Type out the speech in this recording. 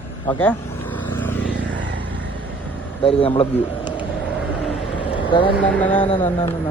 Okay, ഇതായിരിക്കും നമ്മളെ view.